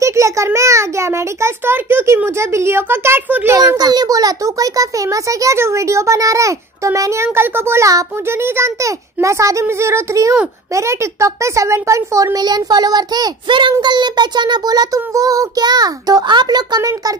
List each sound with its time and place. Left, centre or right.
0.0 s a child's voice: right
3.7 s a child's voice: right
12.4 s a child's voice: right
13.5 s a child's voice: right